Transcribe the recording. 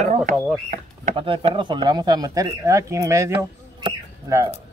Por favor. La pata de perro, solo le vamos a meter aquí en medio la.